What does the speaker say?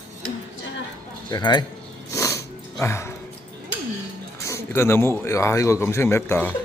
Say hi. 아, 이거 너무, 아, 이거 엄청 맵다.